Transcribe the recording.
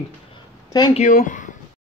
Thank you.